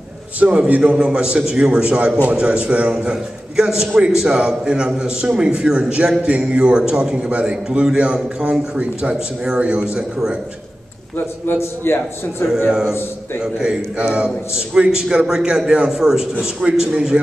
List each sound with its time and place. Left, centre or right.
0.7 s a man's voice: right
0.9 s a man's voice: centre
7.2 s a man's voice: right
11.4 s a man's voice: left
12.6 s a man's voice: centre
13.9 s a man's voice: right
14.2 s a man's voice: centre